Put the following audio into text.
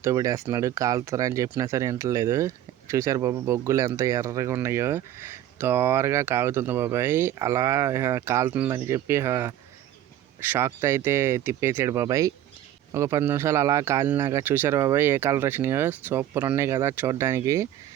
పెట్టేస్తున్నాడు. కాలుతారని చెప్పినా సరే వింటలేదు. చూశారు బాబు, బొగ్గులు ఎంత ఎర్రగా ఉన్నాయో, దోరగా కాగుతుంది బాబాయ్. అలా కాలుతుందని చెప్పి షాక్తో అయితే తిప్పేసాడు బాబాయ్. ఒక 10 నిమిషాలు అలా కాలినాక చూసారు బాబాయ్ ఏ కలర్ వచ్చినాయో, సూపర్ ఉన్నాయి కదా చూడడానికి.